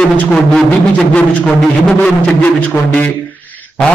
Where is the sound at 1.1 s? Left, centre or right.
Centre.